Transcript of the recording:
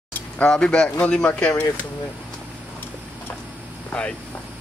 I'll be back. I'm gonna leave my camera here for a minute. Alright.